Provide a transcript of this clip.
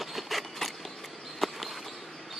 (no speech)